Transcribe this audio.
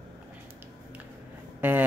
And